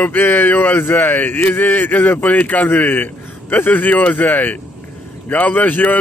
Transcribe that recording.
USA. You see, this is a free country. This is USA. God bless you.